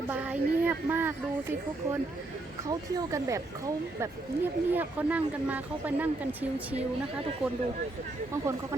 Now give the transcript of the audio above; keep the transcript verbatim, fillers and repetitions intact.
บายเงียบมากดูสิทุกคนเขาเที่ยวกันแบบเขาแบบเงียบๆเขานั่งกันมาเขาไปนั่งกันชิลๆนะคะ ทุกคนดู บางคนเขาก็